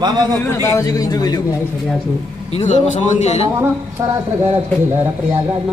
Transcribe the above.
बाबाजीको interview लिऊ। आइसकेको छु। हिन्दू धर्म सम्बन्धी होइन? सरासर गएर छोरी लिएर प्रयागराजमा।